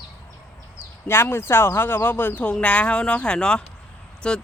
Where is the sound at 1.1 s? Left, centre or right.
Left.